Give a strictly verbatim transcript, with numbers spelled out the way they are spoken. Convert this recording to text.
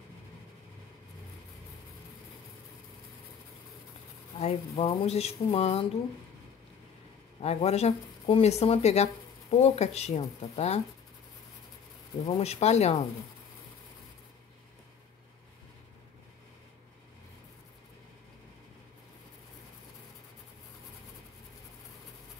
Aí vamos esfumando. Agora já começamos a pegar pouca tinta, tá? E vamos espalhando.